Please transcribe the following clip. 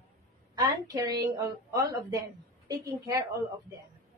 And caring all of them, taking care all of them.